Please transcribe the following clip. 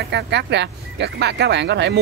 cắt ra. Các bạn có thể mua.